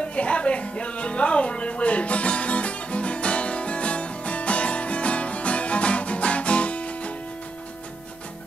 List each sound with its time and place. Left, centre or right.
0.0 s music: left